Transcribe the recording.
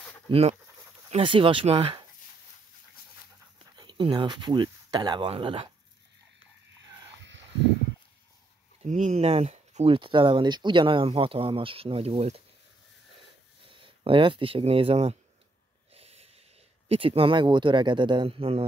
Na, ne szívass már! Minden full tele van vele. Minden full tele van, és ugyanolyan hatalmas nagy volt. Majd ezt is megnézem. Picit már meg volt öregedve, de mondom,